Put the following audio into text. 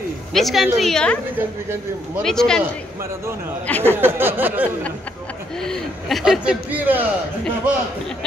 Which country you are? Country, country. Which country? Maradona. Argentina, Zindabad.